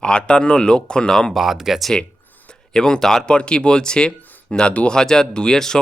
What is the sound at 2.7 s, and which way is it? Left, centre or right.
Speech, centre.